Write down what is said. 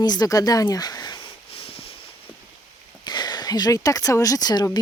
Nic do gadania. Jeżeli tak całe życie robimy,